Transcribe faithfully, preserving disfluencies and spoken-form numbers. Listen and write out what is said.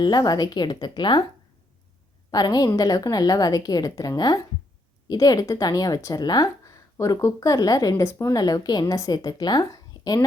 நல்லா வதக்கி எடுத்துக்கலாம். பாருங்கள், இந்த அளவுக்கு நல்லா வதக்கி எடுத்துருங்க. இதை எடுத்து தனியாக வச்சிடலாம். ஒரு குக்கரில் ரெண்டு ஸ்பூன் அளவுக்கு எண்ணெய் சேர்த்துக்கலாம். எண்ணெய்.